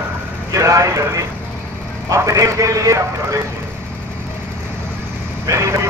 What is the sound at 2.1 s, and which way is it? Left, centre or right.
A man's voice, right.